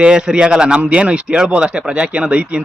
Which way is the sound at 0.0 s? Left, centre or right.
Centre.